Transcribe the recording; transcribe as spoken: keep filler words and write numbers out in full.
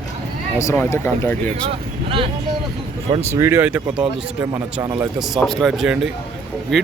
అవసరం అయితే కాంటాక్ట్ చేయొచ్చు. ఫ్రెండ్స్, వీడియో అయితే కొత్త వాళ్ళు చూస్తుంటే మన ఛానల్ అయితే సబ్స్క్రైబ్ చేయండి.